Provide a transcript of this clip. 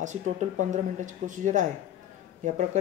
अशी टोटल 15 मिनिटाची प्रोसिजर आहे. या प्रकारे.